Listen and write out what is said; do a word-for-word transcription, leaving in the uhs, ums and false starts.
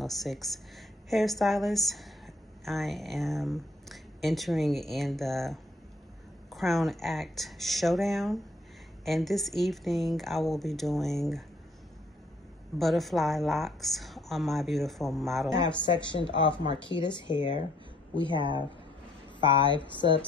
Six hairstylist. I am entering in the Crown Act Showdown, and this evening I will be doing butterfly locks on my beautiful model. I have sectioned off Marquita's hair. We have five sub.